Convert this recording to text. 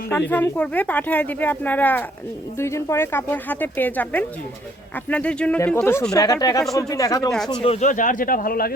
Confirm করবে, পাঠায় দিবে। আপনারা 2 দিন পরে কাপড় হাতে পেয়ে যাবেন। আপনাদের জন্য কিন্তু কত সুন্দর, এক একটা এক রকম এক রকম সৌন্দর্য, যার যেটা ভালো লাগে।